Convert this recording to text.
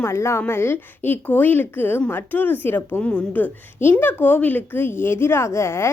அல்லாமல் இக்கோயிலுக்கு மற்றொரு சிறப்பும் உண்டு. இந்த கோவிலுக்கு எதிராக